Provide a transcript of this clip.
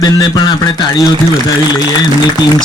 બેનને પણ આપણે તાળીઓથી વધાવી લઈએ, એમની ટીમ.